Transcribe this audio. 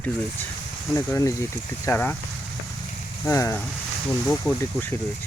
রয়েছে। মনে করেন যে এটি একটি চারা, হ্যাঁ, গুনবো কয়টি কুশি রয়েছে।